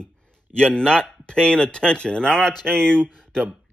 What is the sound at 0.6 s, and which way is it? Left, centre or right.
Speech, left.